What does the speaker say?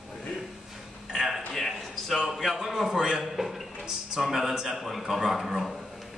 Yeah, so we got one more for you. It's a song by Led Zeppelin called Rock and Roll.